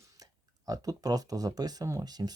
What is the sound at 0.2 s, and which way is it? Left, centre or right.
Speech, right.